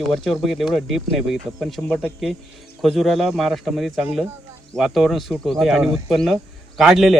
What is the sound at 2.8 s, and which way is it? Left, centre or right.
Speech, centre.